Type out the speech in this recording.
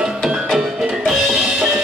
(no speech)